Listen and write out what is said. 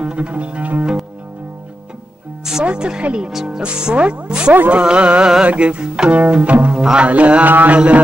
صوت الخليج، الصوت صوتك. واقف على.